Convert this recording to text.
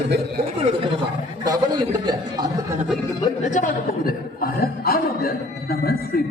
உங்களோட கனவா? கவலையை விடுங்க, அந்த கனவு இப்ப நிஜமாக போகுது. அட ஆமாங்க, நம்ம ஸ்ரீ.